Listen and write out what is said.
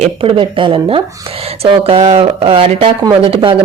ఎప్పుడు పెట్టాలన్నా. సో ఒక అరిటాకు మొదటి భాగం.